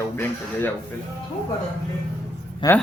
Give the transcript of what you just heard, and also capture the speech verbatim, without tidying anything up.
બેંકે જઈ આવું પેલા. શું કરવાનું? હે?